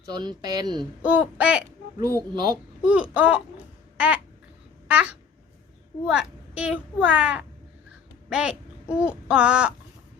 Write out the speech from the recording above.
จนเป็น อุเป ลูกนก อุโอ แอะ อะ วะอีวา เบอูอ.